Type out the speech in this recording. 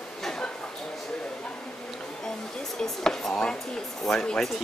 And this is อ๋อ red tea. White.